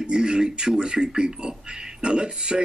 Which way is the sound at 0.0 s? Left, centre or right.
Centre.